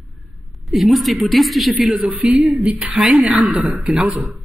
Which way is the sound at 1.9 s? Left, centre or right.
Right.